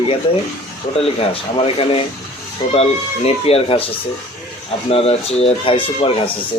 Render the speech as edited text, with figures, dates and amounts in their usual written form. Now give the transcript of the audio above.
বিঘাতে টোটালি ঘাস। আমার এখানে টোটাল নেপিয়ার ঘাস আছে, আপনার হচ্ছে থাই সুপার ঘাস আছে।